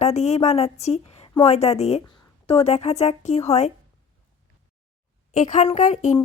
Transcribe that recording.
দিয়েই বানাচ্ছি, ময়দা দিয়ে। তো দেখা যাক কি হয়। এখানকার।